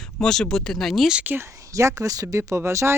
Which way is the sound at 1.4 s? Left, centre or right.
Right.